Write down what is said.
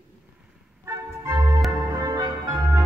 (no speech)